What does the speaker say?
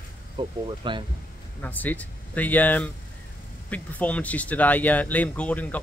football we're playing. That's it. The big performances today. Liam Gordon got